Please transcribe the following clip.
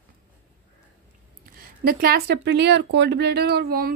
The class Reptilia are cold-blooded or warm.